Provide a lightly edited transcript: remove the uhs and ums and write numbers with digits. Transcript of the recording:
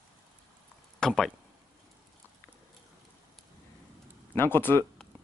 乾杯。軟骨。